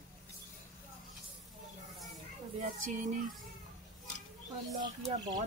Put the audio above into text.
अब यह चीनी और लौकिया बहुत।